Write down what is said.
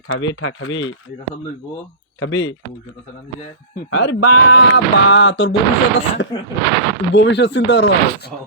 খাবি ঠা খাবি। এটা সব লইবো। খাবি। ভবিষ্যৎ আছে না নিজে। আরে বাবা, তোর ভবিষ্যৎ আছে, ভবিষ্যৎ চিন্তা কর।